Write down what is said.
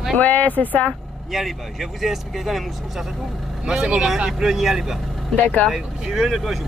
Ouais, c'est ça. N'y allez pas. Je vous ai expliqué quand même où ça se trouve. Mais en ce moment, il pleut, n'y allez pas. D'accord. Vous irez un autre jour.